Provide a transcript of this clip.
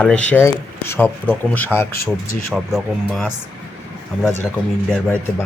মালয়েশিয়ায় সব রকম শাক সবজি, সব রকম মাছ, আমরা যেরকম ইন্ডিয়ার বাড়িতে।